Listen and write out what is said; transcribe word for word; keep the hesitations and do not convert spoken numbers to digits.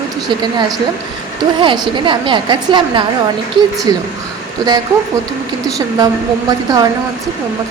তো সেখানে আসলাম। তো হ্যাঁ, সেখানে আমি একা ছিলাম না, আরও অনেকেই ছিল। তো দেখো, প্রথমে কিন্তু মোমবাতি ধরানো হচ্ছে, মোমবাতি।